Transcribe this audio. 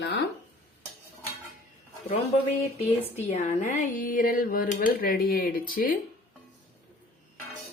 ரொம்பவே டேஸ்டியான ஈரல் வறுவல் ரெடி ஆயிடுச்சு.